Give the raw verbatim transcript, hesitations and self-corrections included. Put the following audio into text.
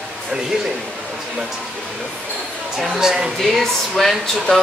And healing automatically, you know. And uh, this when two.